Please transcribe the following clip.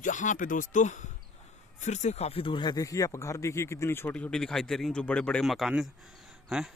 यहाँ पे दोस्तों फिर से काफ़ी दूर है। देखिए आप घर देखिए कितनी छोटी छोटी दिखाई दे रही हैं, जो बड़े बड़े मकान हैं।